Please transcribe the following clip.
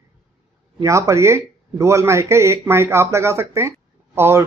यहाँ पर ये डुअल माइक है, एक माइक आप लगा सकते हैं और।